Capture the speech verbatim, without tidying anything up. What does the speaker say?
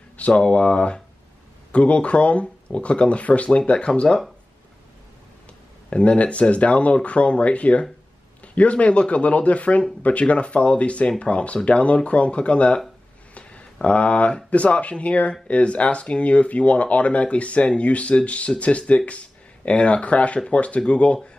So uh, Google Chrome, we'll click on the first link that comes up. And then it says download Chrome right here. Yours may look a little different, but you're gonna follow these same prompts. So download Chrome, click on that. Uh, this option here is asking you if you wanna automatically send usage statistics and uh, crash reports to Google.